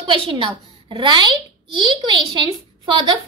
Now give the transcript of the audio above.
Question now. Write equations for the